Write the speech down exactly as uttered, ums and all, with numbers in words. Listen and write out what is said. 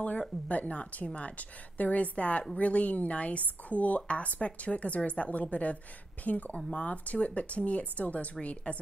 But not too much. There is that really nice, cool aspect to it because there is that little bit of pink or mauve to it, but to me it still does read as